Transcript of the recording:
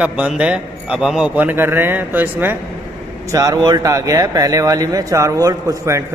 बंद है, अब हम ओपन कर रहे हैं तो इसमें 4 वोल्ट आ गया है। पहले वाली में 4 वोल्ट कुछ पॉइंट।